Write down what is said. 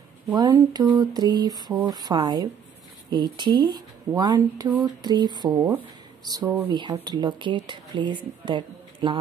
1, 2, 3, 4, 5, 80, 1, 2, 3, 4. So we have to locate place that last.